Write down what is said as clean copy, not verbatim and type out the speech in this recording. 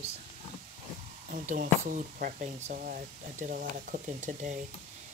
I'm doing food prepping, so I did a lot of cooking today.